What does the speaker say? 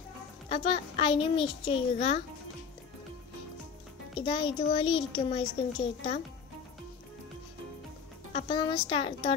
അപ്പോൾ അതിനെ മിക്സ് ചെയ്യുക. ഇതാ ഇതുപോലെ ഇരിക്കും ഐസ്ക്രീം ചിരട്ട. അപ്പോൾ നമ്മൾ.